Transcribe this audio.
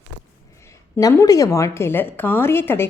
நம்முடைய வாழ்க்கையில் காரிய தடை.